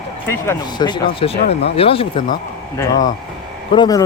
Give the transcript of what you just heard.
3시간 정도. 3시간? 3시간 했나? 11시부터 했나? 네. 아, 그러면은.